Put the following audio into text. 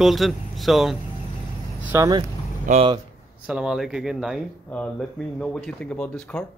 Colton, so Summer, salam alaikum again, Naeem. Let me know what you think about this car.